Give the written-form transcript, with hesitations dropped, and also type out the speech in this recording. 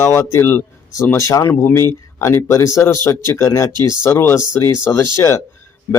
गावातील स्मशानभूमी आणि परिसर स्वच्छ करण्याची सर्व स्त्री सदस्य.